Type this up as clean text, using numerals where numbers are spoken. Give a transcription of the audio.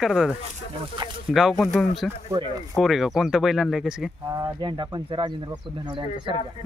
कर दादा, गाव कोणतं तुमचं? कोरेगाव. कोरेगाव. कोणतं बैल आणलंय, कसं काय? हा झेंडा पंच राजेंद्र बापू धनवडे यांचा सर्जा.